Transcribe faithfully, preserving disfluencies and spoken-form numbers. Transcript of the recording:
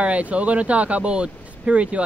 Alright, so we're gonna talk about spiritual.